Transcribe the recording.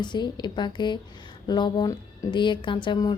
এপাকে লবণ দিয়ে কাঁচা।